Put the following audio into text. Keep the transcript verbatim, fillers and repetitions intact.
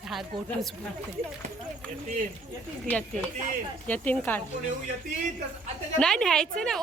हा गोटूच बोलते. यतीन, यतीन काढ. नाही न्यायचं ना.